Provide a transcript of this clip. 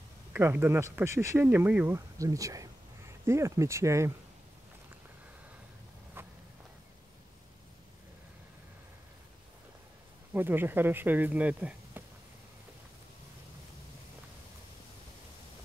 Каждое наше посещение мы его замечаем и отмечаем. Вот уже хорошо видно это.